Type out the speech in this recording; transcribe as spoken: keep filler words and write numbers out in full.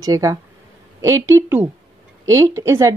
लीजिएगा। Eighty two, eight is at.